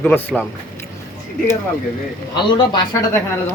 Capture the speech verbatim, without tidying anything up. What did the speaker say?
আসসালাম। ভালোটা বাসাটা দেখা না।